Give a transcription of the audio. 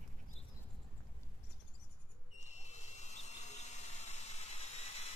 (no speech)